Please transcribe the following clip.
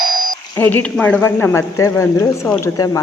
Edit ಮಾಡುವಾಗ ನಮ್ಮ ಅತ್ತೆ ಬಂದರು. ಸೊ ಅವ್ರ ಜೊತೆ.